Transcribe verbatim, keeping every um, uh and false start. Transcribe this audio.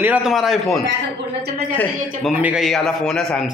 नहीं रहा तुम्हारा ये फोन? मम्मी का ये वाला फोन है सैमसंग।